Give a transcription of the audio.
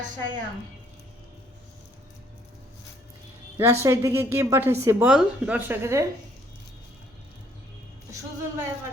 রাজশাহী আম। রাজশাহী থেকে কে পাঠাইছে বল দর্শকের? সুজন ভাই।